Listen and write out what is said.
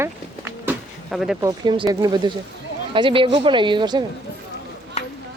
આ બધા પરફ્યુમ છે, બધું છે. આજે બેગું પણ આવ્યું છે.